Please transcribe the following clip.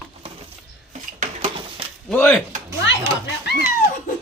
เว้ย ว้ายออกแล้ว